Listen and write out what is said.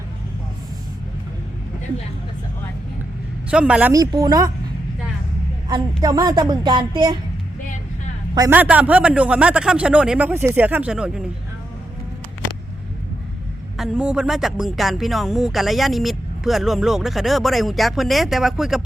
จังหลังก็สะออดเนี่ย ส้มบารมีปูเนาะ จ้า อันเจ้ามาตะบึงการเตี้ย แดนค่ะ ข่อยมาตามอำเภอบันดุงข่อยมาตะคำชะโนดเห็นบ่ข่อยเสียคำชะโนดอยู่นี่ เอา อันหมู่เพิ่นมาจากบึงการพี่น้องหมู่กัลยาณมิตรเพื่อนร่วมโลกเด้อค่ะเด้อบ่ได้ฮู้จักเพิ่นเด้แต่ว่าคุยกับ